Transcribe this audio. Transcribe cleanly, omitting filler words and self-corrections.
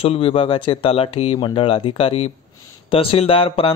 विभागाचे तलाठी, मंडळ अधिकारी, तहसीलदार, प्रांत.